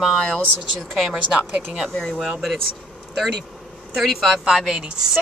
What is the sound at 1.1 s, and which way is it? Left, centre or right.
Speech, right.